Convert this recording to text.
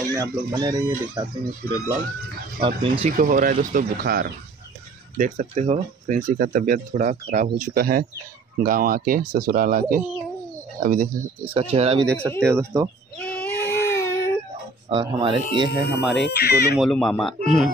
में आप लोग बने रहिए, दिखाते हैं पूरे ब्लॉग। और प्रिंसी को हो रहा है दोस्तों बुखार, देख सकते हो प्रिंसी का तबीयत थोड़ा ख़राब हो चुका है गांव आके, ससुराल आके। अभी देख इसका चेहरा भी देख सकते हो दोस्तों। और हमारे ये है हमारे गोलू मोलू मामा।